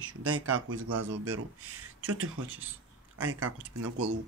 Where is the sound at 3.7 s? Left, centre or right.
Right.